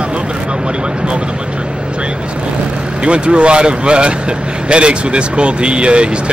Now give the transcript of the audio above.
A little bit about what he went through over the winter training this colt. He went through a lot of headaches with this colt. He's